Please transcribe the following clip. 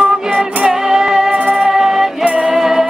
Uwielbienie.